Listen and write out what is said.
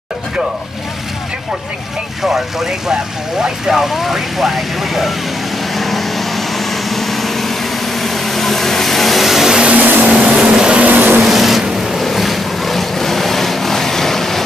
Let's go. 2, 4, 6, 8 cars going 8 laps. Lights out, green flag. Here we go.